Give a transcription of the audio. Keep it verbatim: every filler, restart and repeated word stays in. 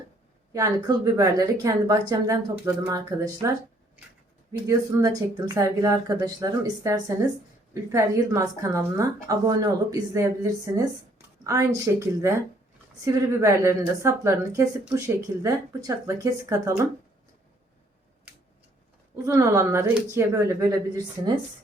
Yani kıl biberleri kendi bahçemden topladım arkadaşlar. Videosunu da çektim sevgili arkadaşlarım. İsterseniz Ülper Yılmaz kanalına abone olup izleyebilirsiniz. Aynı şekilde sivri biberlerin de saplarını kesip bu şekilde bıçakla kesik atalım. Uzun olanları ikiye böyle bölebilirsiniz.